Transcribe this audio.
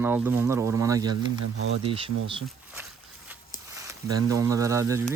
Aldım onları, ormana geldim. Hem hava değişimi olsun. Ben de onunla beraber yürüyeyim.